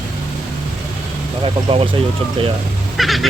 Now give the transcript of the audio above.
Baka ipagbawal sa YouTube kaya hindi.